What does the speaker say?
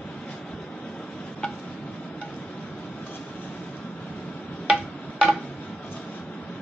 (no speech)